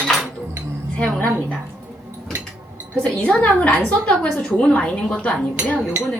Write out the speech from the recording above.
정도 사용을 합니다. 그래서 이산황을 안 썼다고 해서 좋은 와인인 것도 아니고요. 요거는